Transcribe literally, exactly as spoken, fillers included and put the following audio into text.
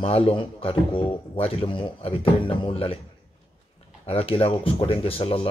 Maa loŋ kaatu ko waati le mu a be tereŋ na moolu la le. Ala kiila ko kotenke sallallahu.